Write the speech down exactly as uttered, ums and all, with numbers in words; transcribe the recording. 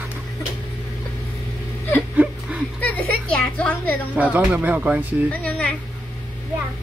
这只是假装的东西。假装的没有关系。喝牛奶。不要。